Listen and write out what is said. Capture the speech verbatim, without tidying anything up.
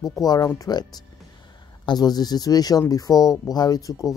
Boko Haram threat, as was the situation before Buhari took over.